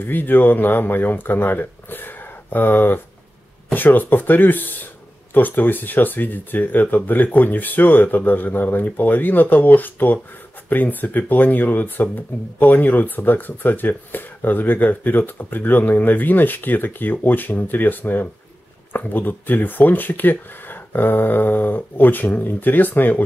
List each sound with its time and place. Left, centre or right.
0.0 s speech: left